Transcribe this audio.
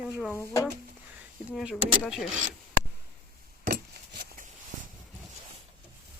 Nie używam w ogóle. Jedynie, żeby im dać jeść.